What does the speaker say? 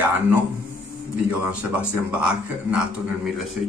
Anno di Johann Sebastian Bach, nato nel